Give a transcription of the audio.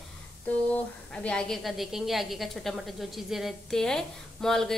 तो अभी आगे का देखेंगे, आगे का छोटा मोटा जो चीज़ें रहते हैं मॉल गए।